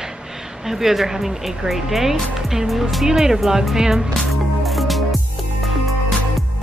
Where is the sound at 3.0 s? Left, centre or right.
Centre.